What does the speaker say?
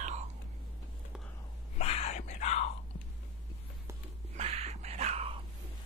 Marshmallow. Marshmallow.